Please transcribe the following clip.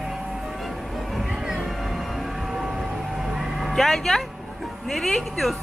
Gel gel. Nereye gidiyorsun?